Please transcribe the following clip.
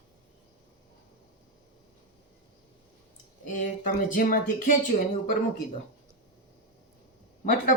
એ તમે જેમાંથી ખેંચ્યું એની ઉપર મૂકી દો. મતલબ.